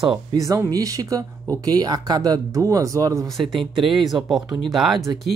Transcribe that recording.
Só, visão mística, ok? A cada 2 horas você tem 3 oportunidades aqui.